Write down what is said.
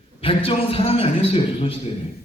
백정은 사람이 아니었어요, 조선시대에.